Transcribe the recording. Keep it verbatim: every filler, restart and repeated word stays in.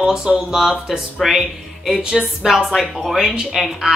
Also love the spray. It just smells like orange and I